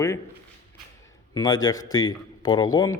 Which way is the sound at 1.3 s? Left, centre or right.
Centre.